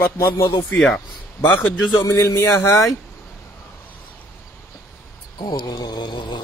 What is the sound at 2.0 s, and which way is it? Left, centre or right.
Speech, left.